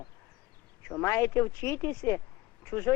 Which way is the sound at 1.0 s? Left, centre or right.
Left.